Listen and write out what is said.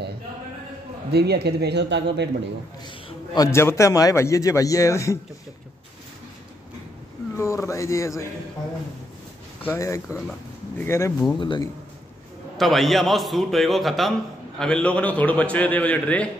देविया खेत बेचो ताकि पेट बढ़ेगा। और जब तक हम आए भैया जी भैया चुप चुप चुप लोर रहे जी ऐसे काया काला ये कह रहे भूख लगी। तो भैया हमारा सूट होएगा खत्म। अब इन लोगों ने थोड़े बच्चे दे बजट रे।